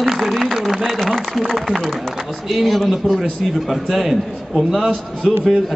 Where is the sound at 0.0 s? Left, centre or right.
Centre.